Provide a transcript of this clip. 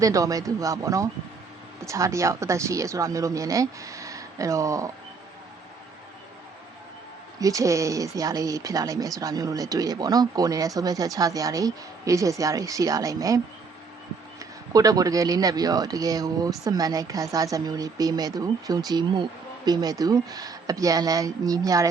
သင့်တော်မဲ့သူကပေါ့နော်တခြားတယောက်တသက်ရှိရဆိုတာမျိုးလို့မြင်တယ်အဲ့တော့ရွေးချယ်စရာလေးဖြစ်လာလိမ့်မယ်ဆိုတာမျိုးလို့လည်းတွေ့တယ်ပေါ့နော်ကိုယ်အနေနဲ့ဆုံးဖြတ်ချက်ချစရာတွေရွေးချယ်စရာတွေရှိလာလိမ့်မယ်ကိုယ့်အတွက်ကိုတကယ်လေးနက်ပြီးတော့တကယ်ကိုစစ်မှန်တဲ့ခံစားချက်မျိုးတွေပေးမဲ့သူယုံကြည်မှုပေးမဲ့သူအပြန်အလှန်ညီမျှတဲ့။